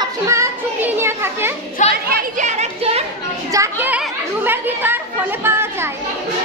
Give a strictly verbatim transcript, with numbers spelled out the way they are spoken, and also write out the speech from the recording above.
সবসময় চুকলি নিয়ে থাকে। আর এই যে আরেকজন, যাকে রুমের ভিতর ফোনে পাওয়া যায়।